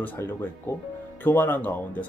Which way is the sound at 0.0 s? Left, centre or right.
Left.